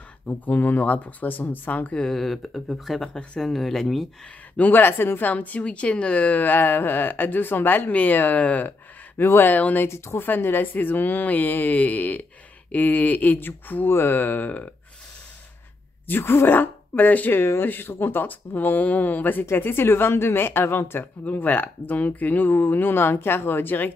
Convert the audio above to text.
Donc on en aura pour 65 à peu près par personne la nuit. Donc voilà, ça nous fait un petit week-end à 200 balles, mais voilà, on a été trop fans de la saison et du coup voilà. Voilà, je suis trop contente. On va s'éclater. C'est le 22 mai à 20h. Donc voilà. Donc nous on a un car direct.